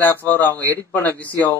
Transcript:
அவங்க எடிட் பண்ண விஷயம்.